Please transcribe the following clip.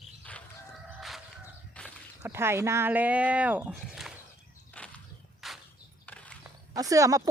เขาไถนาแล้ว เอาเสื้อมาปู